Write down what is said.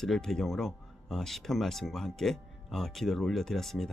배경으로 시편 말씀과 함께 기도를 올려드렸습니다.